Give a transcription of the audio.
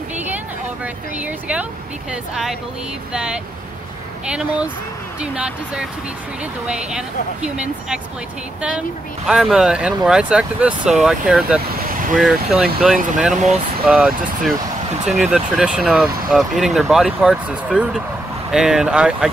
Vegan over 3 years ago because I believe that animals do not deserve to be treated the way humans exploitate them. I'm an animal rights activist, so I care that we're killing billions of animals just to continue the tradition of eating their body parts as food. And I